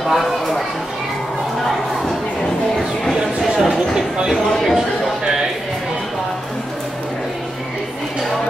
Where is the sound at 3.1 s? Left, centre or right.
Centre.